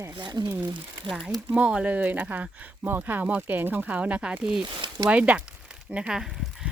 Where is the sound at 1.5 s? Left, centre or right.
Centre.